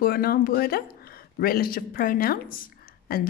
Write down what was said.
Voornaamwoorde, relative pronouns, and